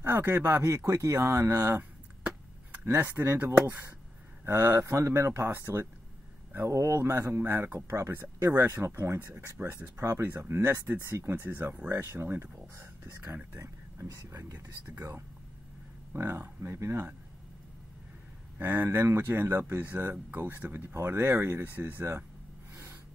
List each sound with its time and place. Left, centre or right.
0.0 s speech: right
0.7 s speech: right
1.5 s a sound: right
3.0 s speech: right
4.8 s speech: right
5.1 s speech: right
5.5 s speech: right
6.5 s speech: right
7.7 s speech: right
11.4 s speech: right
11.9 s speech: right
14.0 s speech: right
16.1 s speech: right
18.6 s speech: right